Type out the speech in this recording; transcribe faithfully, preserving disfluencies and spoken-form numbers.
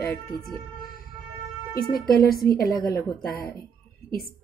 Add कीजिए। इसमें colours भी अलग अलग होता है। इस।